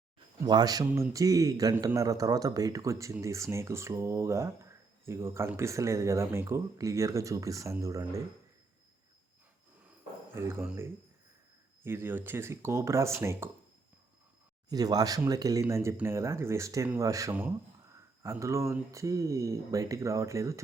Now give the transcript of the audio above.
Washroom నుంచి గంటన్నర తర్వాత బయటకు వచ్చింది స్నేక్ స్లోగా. ఇగో కనిపిస్తలేదు కదా మీకు, క్లియర్గా చూపిస్తాను చూడండి. ఇదిగోండి, ఇది వచ్చేసి కోబ్రా స్నేక్. ఇది వాష్రూమ్లోకి వెళ్ళిందని చెప్పినా కదా, అది వెస్టర్న్ వాష్రూము. అందులో నుంచి బయటికి రావట్లేదు.